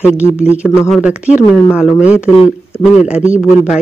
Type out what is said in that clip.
هيجيب ليك النهاردة كتير من المعلومات من القريب والبعيد.